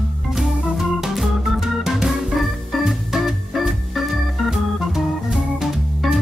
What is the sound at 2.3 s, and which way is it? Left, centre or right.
Organ, centre.